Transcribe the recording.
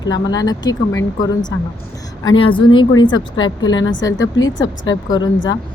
मला नक्की कमेंट करून सांगा आणि अजूनही कोणी सबस्क्राईब केलं नसेल तर प्लीज सबस्क्राईब करून जा.